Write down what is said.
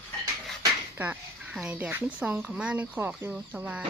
กะให้แดดมันส่องเข้ามาในคอกอยู่ แต่ว่า